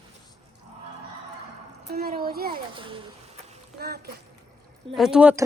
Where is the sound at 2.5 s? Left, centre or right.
Centre.